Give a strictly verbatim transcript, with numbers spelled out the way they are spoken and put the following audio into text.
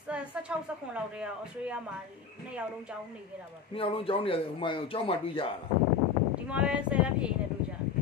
ဆယ့်ခြောက် ဆယ့်ခုနစ်လောက်တည်းကဩစတြေးလျမှာနှစ်ယောက်လုံးကျောင်းနေခဲ့တာပါ နှစ်ယောက်လုံးကျောင်းနေရတယ်ဟိုမှာကျောင်းမှာတွေ့ကြရလား ဒီမှာပဲဆယ်တန်းဖြည့်ရင်းနဲ့တွေ့ကြ။